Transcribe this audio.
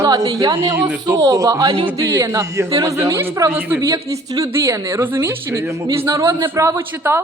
Влади. Я не України, тобто особа, а людина. люди, які є Ти розумієш громадянами України. Правосуб'єктність людини? Розумієш чи ні? Відкриємо Конституцію. Міжнародне право читав?